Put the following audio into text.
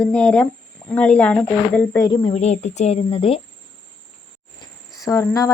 വൈകുന്നേരങ്ങളിലാണ് കൂടുതൽ പേരും ഇവിടെ എത്തിച്ചേരുന്നത്. സ്വർണ്ണ.